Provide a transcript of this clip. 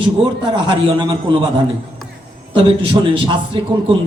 গৌর তারা হারিয়ন, আমার কোনো বাধা নেই। তবে একটু শোনেন, শাস্ত্রে কোন কোন।